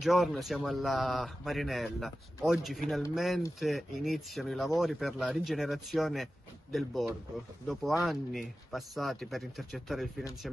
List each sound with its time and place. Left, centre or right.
0.0 s speech: centre